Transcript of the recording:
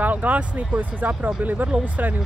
glasni, koji su zapravo bili vrlo ustrajni u